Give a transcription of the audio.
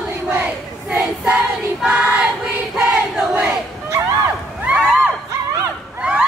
Way. Since 75, we paved the way.